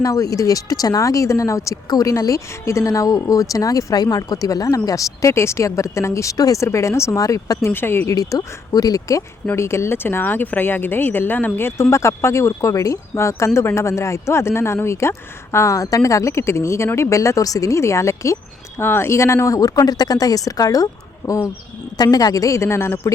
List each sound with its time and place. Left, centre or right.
0.0 s speech: left
6.3 s speech: left
6.6 s speech: left
7.6 s speech: left
8.1 s speech: left
9.6 s speech: left
18.8 s speech: left
21.9 s speech: left